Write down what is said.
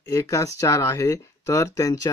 1:4 आहे, तर त्यांच्या.